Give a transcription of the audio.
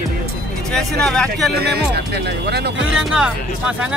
చేసిన వ్యాఖ్యలను మేము తీవ్రంగా మా సంఘ.